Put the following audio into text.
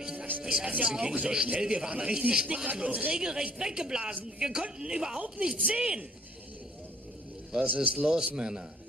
Das Ganze ging so schnell, wir waren richtig sprachlos. Uns regelrecht weggeblasen. Wir konnten überhaupt nichts sehen. Was ist los, Männer?